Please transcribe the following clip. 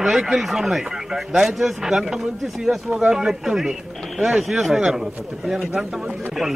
Vehicles ఉన్నాయి. దయచేసి గంట నుంచి సిఎస్ఓ గారు చెప్తుండు. సిఎస్ఓ గారు, గంట నుంచి.